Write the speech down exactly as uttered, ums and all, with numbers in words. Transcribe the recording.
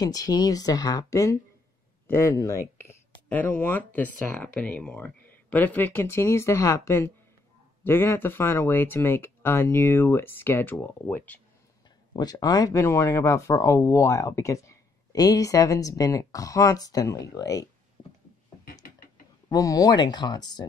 Continues to happen, then, like, I don't want this to happen anymore. But if it continues to happen, they're gonna have to find a way to make a new schedule, which, which I've been warning about for a while, because eighty-seven's been constantly late. Well, more than constant.